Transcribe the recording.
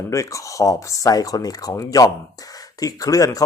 ด้วยขอบไซโคลนิกของหย่อม ที่เคลื่อนเข้า